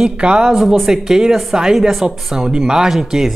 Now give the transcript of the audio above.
E caso você queira sair dessa opção de margem que